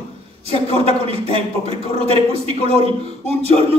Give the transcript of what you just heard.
Si accorda con il tempo per corrodere questi colori un giorno.